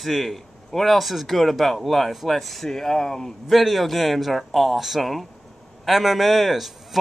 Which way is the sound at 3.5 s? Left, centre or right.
Centre.